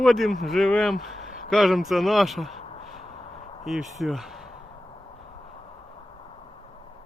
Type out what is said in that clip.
Ходимо, живемо, кажемо, це наша. І все.